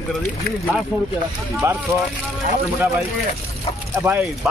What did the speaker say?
1200 રૂપિયા રાખી, 1200 આપણે મોટા ભાઈ, એ ભાઈ.